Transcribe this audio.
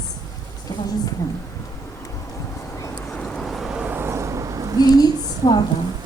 Z towarzystwem. Wieniec składa.